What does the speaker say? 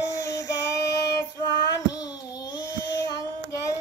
ಎಲ್ಲಿದೆ ಸ್ವಾಮಿ? ಹಂಗೆಲ್.